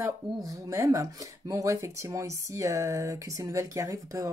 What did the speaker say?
Ou vous-même. Mais on voit effectivement ici que ces nouvelles qui arrivent peuvent